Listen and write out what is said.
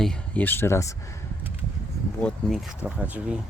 Jeszcze raz błotnik, trochę drzwi.